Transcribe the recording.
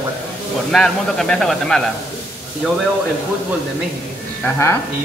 Por nada del mundo cambias a Guatemala. Yo veo el fútbol de México. Ajá. Y